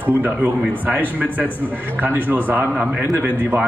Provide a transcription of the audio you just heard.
Tun, da irgendwie ein Zeichen mitsetzen, kann ich nur sagen, am Ende, wenn die Wahlen